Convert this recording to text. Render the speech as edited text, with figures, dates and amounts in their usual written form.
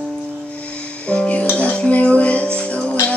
You left me with the